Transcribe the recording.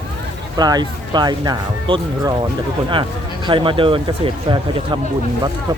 ปลายหนาวต้นร้อนแต่ทุกคนอ่ะใครมาเดินเกษตรแฟร์ใครจะทำบุญวัดพระ